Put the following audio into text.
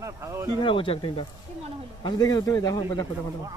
কি খারাপ হচ্ছে অ্যাক্টিংটা? আচ্ছা দেখে তুমি দেখো দেখো দেখো দেখো।